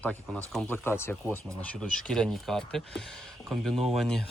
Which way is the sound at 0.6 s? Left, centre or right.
Left.